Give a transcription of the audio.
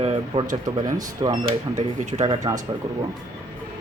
পর্যাপ্ত ব্যালেন্স, তো আমরা এখান থেকে কিছু টাকা ট্রান্সফার করব।